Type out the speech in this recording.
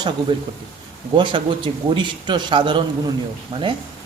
গসাগু বের করতে। গসাগু হচ্ছে গরিষ্ঠ সাধারণ গুণনীয়ক, মানে।